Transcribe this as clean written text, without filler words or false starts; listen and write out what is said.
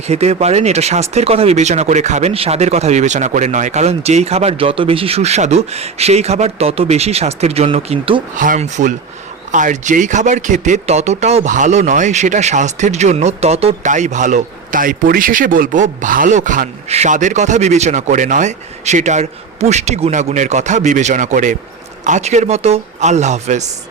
খেতে পারেন। এটা স্বাস্থ্যের কথা বিবেচনা করে খাবেন, স্বাদের কথা বিবেচনা করে নয়। কারণ যেই খাবার যত বেশি সুস্বাদু সেই খাবার তত বেশি স্বাস্থ্যের জন্য কিন্তু হার্মফুল। আর যেই খাবার খেতে ততটাও ভালো নয় সেটা স্বাস্থ্যের জন্য ততটাই ভালো। তাই পরিশেষে বলবো, ভালো খান, স্বাদের কথা বিবেচনা করে নয়, সেটার পুষ্টি গুণাগুণের কথা বিবেচনা করে। আজকের মতো আল্লাহ হাফেজ।